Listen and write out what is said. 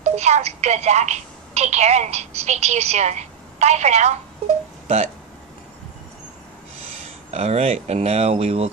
Sounds good, Zach. Take care and speak to you soon. Bye for now. Bye. Alright, and now we will